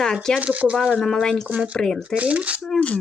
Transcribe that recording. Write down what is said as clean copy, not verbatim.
Так, я друкувала на маленькому принтері. Угу.